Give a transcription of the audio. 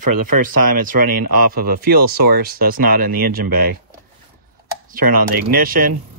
For the first time, it's running off of a fuel source that's not in the engine bay. Let's turn on the ignition.